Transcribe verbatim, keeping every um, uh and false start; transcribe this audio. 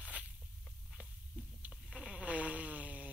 (no speech)